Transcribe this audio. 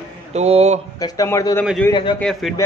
તો કસ્ટમર તો તમે જોઈ રહ્યા છો કે ફીડબેક.